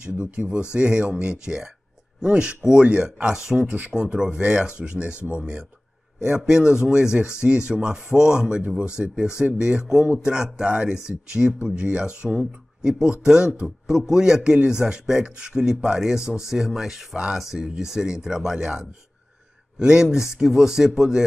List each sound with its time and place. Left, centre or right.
0.0 s speech: centre
19.8 s speech: centre